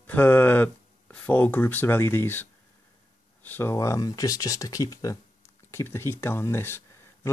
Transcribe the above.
per 4 groups of LEDs. So just to keep the heat down on this.